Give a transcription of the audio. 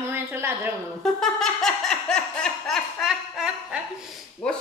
Não entra ladrão, não.